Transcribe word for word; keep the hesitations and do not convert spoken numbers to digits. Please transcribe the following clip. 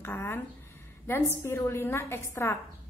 Dan spirulina ekstrak.